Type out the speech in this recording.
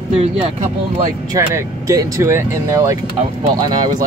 There's, yeah, a couple like trying to get into it, and they're like, well, and I was